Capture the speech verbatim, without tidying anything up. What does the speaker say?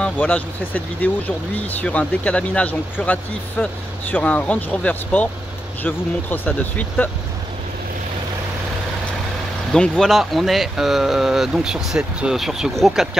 Voilà, je vous fais cette vidéo aujourd'hui sur un décalaminage en curatif sur un Range Rover Sport. Je vous montre ça de suite. Donc voilà, on est euh, donc sur, cette, sur ce gros quatre.